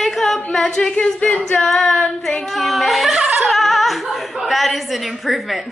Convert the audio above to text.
Makeup magic has been done. Thank you, Meg. Ta-da! That is an improvement.